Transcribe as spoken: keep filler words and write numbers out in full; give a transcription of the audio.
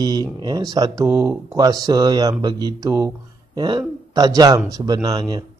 Ya, satu kuasa yang begitu, ya, tajam sebenarnya.